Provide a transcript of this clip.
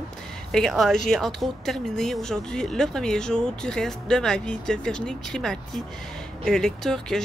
J'ai entre autres terminé aujourd'hui Le premier jour du reste de ma vie de Virginie Grimaldi, lecture que